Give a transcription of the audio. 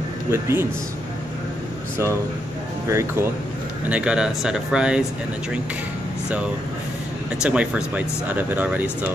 With beans. So very cool. And I got a side of fries and a drink. So I took my first bites out of it already, so.